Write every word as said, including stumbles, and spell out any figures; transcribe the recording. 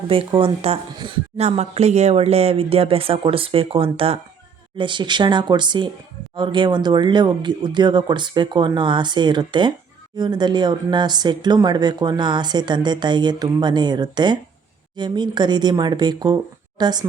ಬೇಕು ಅಂತ, ಇನ್ನು ಮಕ್ಕಳಿಗೆ ಒಳ್ಳೆಯ ವಿದ್ಯಾಭ್ಯಾಸ ಕೊಡಿಸ್ಬೇಕು ಅಂತ, ಒಳ್ಳೆಯ ಶಿಕ್ಷಣ ಕೊಡಿಸಿ ಅವ್ರಿಗೆ ಒಂದು ಒಳ್ಳೆಯ ಉದ್ಯೋಗ ಕೊಡಿಸ್ಬೇಕು ಅನ್ನೋ ಆಸೆ ಇರುತ್ತೆ. ಜೀವನದಲ್ಲಿ ಅವ್ರನ್ನ ಸೆಟ್ಲು ಮಾಡಬೇಕು ಅನ್ನೋ ಆಸೆ ತಂದೆ ತಾಯಿಗೆ ತುಂಬಾ ಇರುತ್ತೆ. ಜಮೀನು ಖರೀದಿ ಮಾಡಬೇಕು.